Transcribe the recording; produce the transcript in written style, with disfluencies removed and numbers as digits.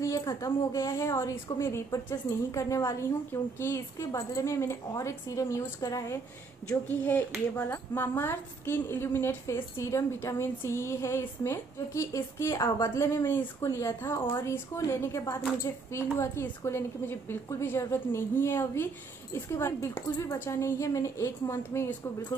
ये ख़त्म हो गया है और इसको मैं रीपर्चेस नहीं करने वाली हूँ, क्योंकि इसके बदले में मैंने और एक सीरम यूज़ करा है जो कि है ये वाला Mamaearth skin illuminate face serum, vitamin C है इसमें, जो कि इसके बदले में मैंने इसको लिया था। और इसको लेने के बाद मुझे फील हुआ कि इसको लेने की मुझे बिल्कुल भी ज़रूरत नहीं है अभी। इसके बाद बिल्कुल भी बचा नहीं है, मैंने एक मंथ में इसको बिल्कुल